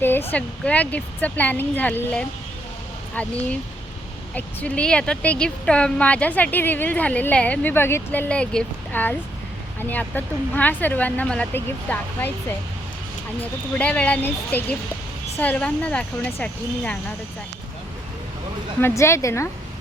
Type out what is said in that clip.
ते सगळ्या गिफ्टचं प्लॅनिंग झालेलं आहे आणि ॲक्च्युली आता ते गिफ्ट माझ्यासाठी रिव्हील झालेलं आहे. मी बघितलेलं आहे गिफ्ट आज आणि आता तुम्हा सर्वांना मला ते गिफ्ट दाखवायचं आहे आणि आता थोड्या वेळानेच ते गिफ्ट सर्वांना दाखवण्यासाठी मी जाणारच आहे. मज्जा येते ना?